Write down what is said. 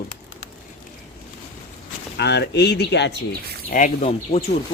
আর এই দিকে আছে একদম প্রচুর।